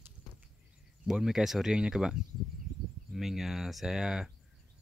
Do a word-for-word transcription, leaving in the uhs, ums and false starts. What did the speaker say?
bốn mươi cây sầu riêng nha các bạn. Mình sẽ.